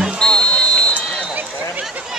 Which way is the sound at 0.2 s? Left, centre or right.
Centre.